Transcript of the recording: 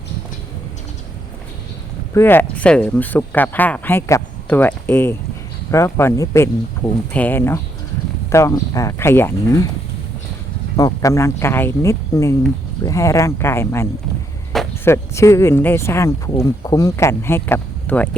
เพื่อเสริมสุขภาพให้กับตัวเอง เพราะตอนนี้เป็นภูมิแพ้เนาะ ต้องขยัน ออกกำลังกายนิดนึงเพื่อให้ร่างกายมัน สดชื่นได้สร้างภูมิคุ้มกันให้กับตัวเอง